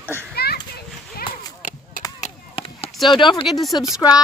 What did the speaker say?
So don't forget to subscribe.